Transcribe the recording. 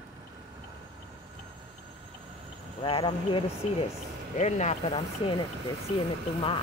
Glad I'm here to see this. They're not, but I'm seeing it. They're seeing it through my